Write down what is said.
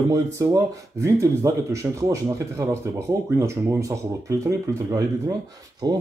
მოიქცევა. ვენტილის დაკეტვის შემთხვევაში ნახეთ ეხლა რა ხდება, ხო? გვინდა ჩვენ მოვემსახუროთ ფილტრი, ფილტრი გაიბიდრა, ხო?